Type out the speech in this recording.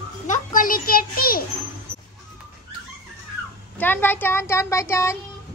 नक्कली केटी। Turn by turn, turn by turn.